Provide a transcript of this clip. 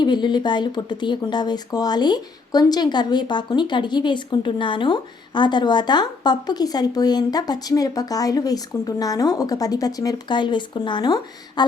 వెల్లుల్లిపాయలు పొట్టు తీయకుండా వేసుకోవాలి. కొంచెం కరివేపాకుని కడిగి వేసుకుంటున్నాను. ఆ తర్వాత పప్పుకి సరిపోయేంత పచ్చిమిరపకాయలు వేసుకుంటున్నాను. ఒక 10 పచ్చిమిరపకాయలు వేసుకున్నాను.